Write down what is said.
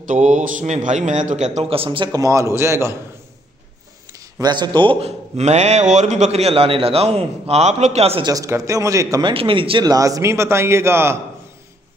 तो उसमें भाई मैं तो कहता हूँ कसम से कमाल हो जाएगा। वैसे तो मैं और भी बकरियां लाने लगा हूँ, आप लोग क्या सजेस्ट करते हो मुझे कमेंट में नीचे लाजमी बताइएगा।